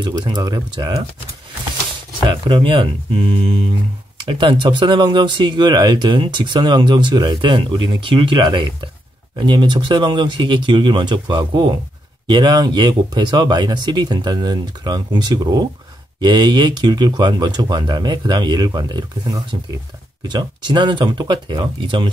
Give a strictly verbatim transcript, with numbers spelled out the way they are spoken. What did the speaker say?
적으로 생각을 해보자. 자, 그러면 음, 일단 접선의 방정식을 알든 직선의 방정식을 알든 우리는 기울기를 알아야겠다. 왜냐하면 접선의 방정식의 기울기를 먼저 구하고 얘랑 얘 곱해서 마이너스 일이 된다는 그런 공식으로 얘의 기울기를 구한, 먼저 구한 다음에 그 다음에 얘를 구한다. 이렇게 생각하시면 되겠다. 그죠? 지나는 점은 똑같아요. 이 점을.